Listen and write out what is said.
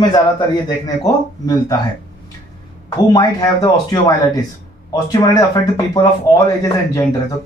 में ज्यादातर ये देखने को मिलता है। Who might have the osteomyelitis? Osteomyelitis affect the people of all ages and gender. तो